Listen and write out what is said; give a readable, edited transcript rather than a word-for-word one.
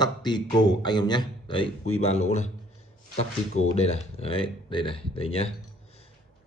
Tactical anh em nhé. Đấy, quy ba lỗ này, Tactical đây này, đấy, đây này, đây nhé.